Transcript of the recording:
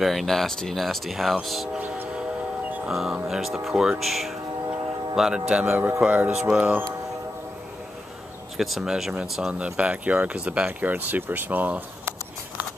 Very nasty, nasty house. There's the porch. A lot of demo required as well. Let's get some measurements on the backyard because the backyard's super small.